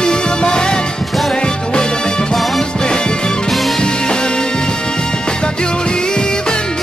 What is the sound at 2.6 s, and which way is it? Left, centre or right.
Music, centre.